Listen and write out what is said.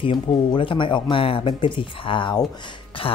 สีชมพูแล้วทำไมออกมามันเป็นสีขาว